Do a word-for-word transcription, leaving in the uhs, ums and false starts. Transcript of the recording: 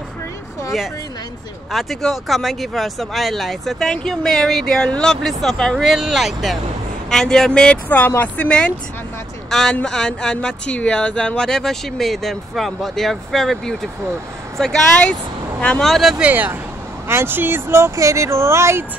Three four Yes. three nine zero. I had to go come and give her some highlights. So thank you, Mary. They're lovely stuff. I really like them. And they're made from uh, cement And material. and, and, and materials and whatever she made them from. But they are very beautiful. So guys, I'm out of here. And she's located right